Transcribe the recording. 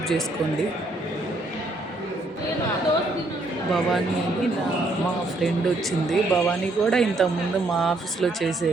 చేసుకోండి. భవానీ అని మా ఫ్రెండ్ వచ్చింది. భవానీ కూడా ఇంతకుముందు మా ఆఫీస్లో చేసేది.